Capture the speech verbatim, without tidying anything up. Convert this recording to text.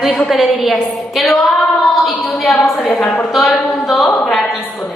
Tu hijo, ¿qué le dirías? Que lo amo y que un día vamos a viajar por todo el mundo gratis con él.